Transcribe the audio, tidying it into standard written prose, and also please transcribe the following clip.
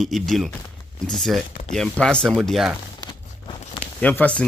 Di no. Nti sɛ yɛmpa asɛm deɛ a, yɛmfa.